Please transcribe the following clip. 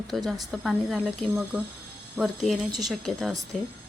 तो जास्त पाणी झालं की मग वरती येण्याची शक्यता असते.